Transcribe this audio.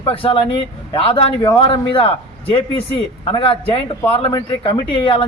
పక్షాలని ఆదాని వ్యవహారం మీద జేపీసీ అనగా joint parliamentary committee వేయాలని.